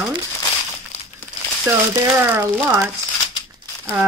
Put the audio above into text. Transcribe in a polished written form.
So there are a lot.